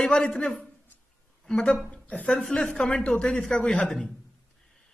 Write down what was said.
बार इतने मतलब senseless comment होते हैं जिसका कोई हद नहीं।